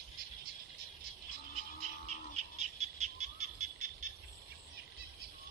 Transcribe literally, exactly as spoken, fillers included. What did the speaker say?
(no speech)